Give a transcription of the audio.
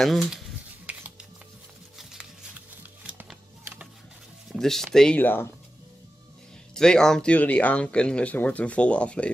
En de Stela. Twee armaturen die aan kunnen, dus er wordt een volle aflevering.